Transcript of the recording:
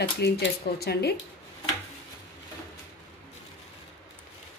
Clean చేసుకోవచ్చండి.